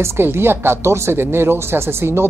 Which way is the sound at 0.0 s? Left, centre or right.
Right.